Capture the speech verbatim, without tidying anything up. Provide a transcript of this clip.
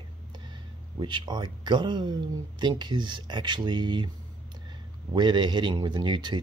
which I gotta think is actually where they're heading with the new T.